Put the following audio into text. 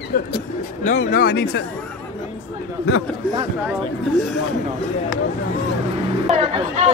No, I need to. No.